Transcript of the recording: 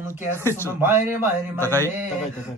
高い。高い高い。